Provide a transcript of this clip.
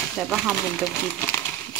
دابا ها هما بداو.